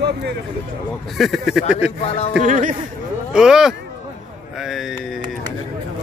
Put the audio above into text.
سلیم پهلوان. اوه.